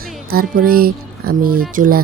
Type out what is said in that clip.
তারপরে আমি চলে।